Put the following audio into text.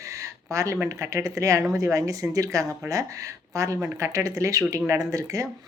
Parliament கட்டடத்திலே அனுமதி வாங்கி செஞ்சுருக்காங்க போல். பார்லிமெண்ட் கட்டடத்திலே ஷூட்டிங் நடந்திருக்கு.